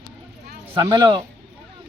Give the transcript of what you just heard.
సమ్మెలో.